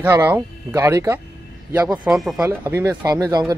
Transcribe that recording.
दिखा रहा हूँ गाड़ी का, ये आपका फ्रंट प्रोफाइल है। अभी मैं सामने जाऊंगा।